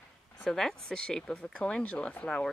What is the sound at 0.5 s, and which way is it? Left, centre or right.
Speech, centre.